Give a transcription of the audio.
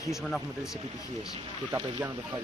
Συνεχίσουμε να έχουμε τέτοιες επιτυχίες και τα παιδιά να το ευχαριστούν.